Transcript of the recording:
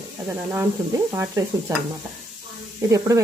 అది అలా నానుతుంది, వాటర్ వేసి ఉంచాలన్నమాట. ఇది ఎప్పుడు.